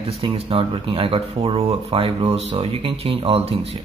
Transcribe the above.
This thing is not working. I got 4 row, 5 rows, so you can change all things here.